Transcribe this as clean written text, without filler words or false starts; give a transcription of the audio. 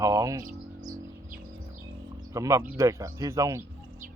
ท้อง สำหรับเด็กอะที่ต้อง